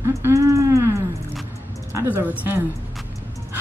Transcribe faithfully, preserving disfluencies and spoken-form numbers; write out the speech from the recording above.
Mm-mm. I deserve a ten.